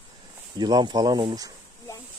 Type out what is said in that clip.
Yılan falan olur.